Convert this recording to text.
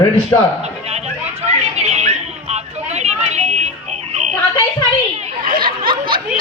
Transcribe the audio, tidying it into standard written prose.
Ready, start. Dhakai sari.